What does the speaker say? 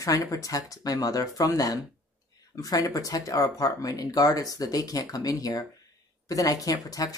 Trying to protect my mother from them. I'm trying to protect our apartment and guard it so that they can't come in here. But then I can't protect